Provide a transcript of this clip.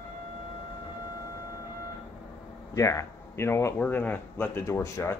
Yeah, you know what? We're going to let the door shut.